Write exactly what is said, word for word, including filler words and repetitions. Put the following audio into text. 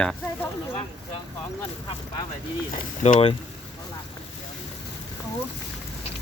ใส่ท้อง ระวังเครื่องของเงินขับป้าไว้ดีๆ โดย โอ้